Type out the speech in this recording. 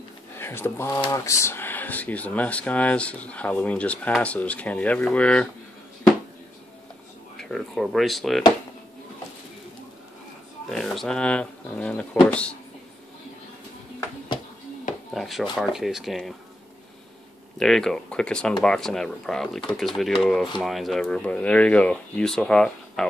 Here's the box. Excuse the mess, guys. Halloween just passed, so there's candy everywhere. Paracore bracelet. There's that. And then, of course, the actual hard case game. There you go. Quickest unboxing ever, probably. Quickest video of mine ever. But there you go. Usohack out.